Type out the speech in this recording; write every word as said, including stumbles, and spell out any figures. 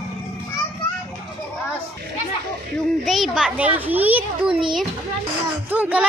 Lungdei birthday hi tu ni. Tun kala.